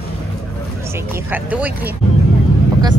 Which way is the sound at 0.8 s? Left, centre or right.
Centre.